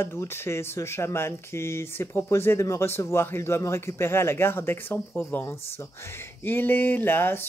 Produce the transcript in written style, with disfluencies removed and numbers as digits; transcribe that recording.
Duce, ce chaman qui s'est proposé de me recevoir. Il doit me récupérer à la gare d'Aix-en-Provence. Il est là.